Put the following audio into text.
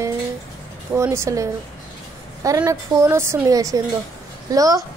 Phone ఇస్తలేరు. అరే నాకు ఫోన్ వస్తుంది గైస్ ఏందో. హలో.